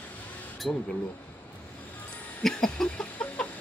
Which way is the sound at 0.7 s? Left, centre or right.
Centre.